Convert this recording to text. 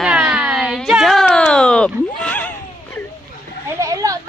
Jom. Elok-elok.